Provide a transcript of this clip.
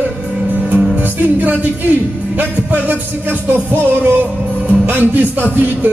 Στην κρατική εκπαίδευση και στο φόρο αντισταθείτε.